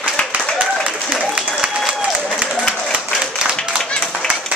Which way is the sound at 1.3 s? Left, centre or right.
Centre.